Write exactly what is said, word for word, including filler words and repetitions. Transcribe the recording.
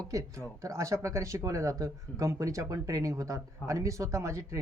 Okay. हो. तर अशा प्रकारे शिकवलं जातं. हं. कंपनीच्या पण ट्रेनिंग होतात हा. आणि मी स्वतः माझी ट्रेनिंग.